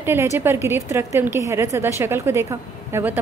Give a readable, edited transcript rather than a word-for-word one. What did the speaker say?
अपने लहजे पर गिरफ्त रखते उनकी हैरत ज़दा शक्ल को देखा। मैं वो।